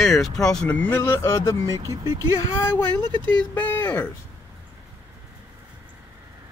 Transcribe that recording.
Bears crossing the middle of the Mickey Vicky Highway. Look at these bears.